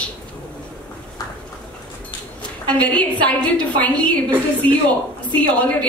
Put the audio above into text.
I'm very excited to finally able to see all your.